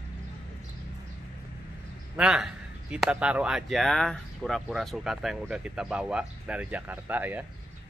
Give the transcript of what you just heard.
Nah, kita taruh aja kura-kura sulcata yang udah kita bawa dari Jakarta ya.